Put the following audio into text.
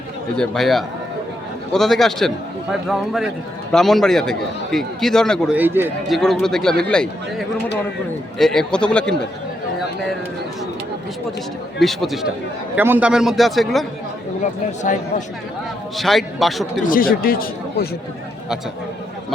এই যে ভাইয়া, কোথা থেকে আসছেন? ভাই, ব্রাহ্মণবাড়িয়া থেকে। ব্রাহ্মণবাড়িয়া থেকে। কি কি ধরনের গরু? এই যে যে গরুগুলো দেখলাম এগুলাই? এগুলোর মধ্যে অনেকগুলো। কতগুলো কিনবেন? এই আপনার 20-25টা। 20-25টা। কেমন দামের মধ্যে আছে এগুলো? এগুলো আপনার 60-62। 60-62-র মধ্যে। 66, 65। আচ্ছা।